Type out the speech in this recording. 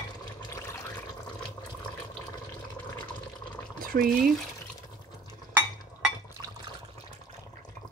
3.